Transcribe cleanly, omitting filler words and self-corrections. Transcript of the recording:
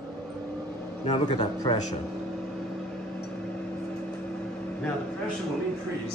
Now look at that pressure. Now the pressure will increase.